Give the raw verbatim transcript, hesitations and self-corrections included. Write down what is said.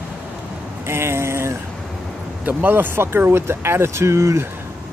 And the motherfucker with the attitude.